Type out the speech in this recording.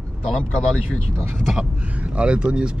Ta lampka dalej świeci, ale to nie jest.